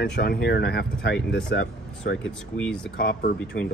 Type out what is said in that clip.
Wrench on here, and I have to tighten this up so I could squeeze the copper between the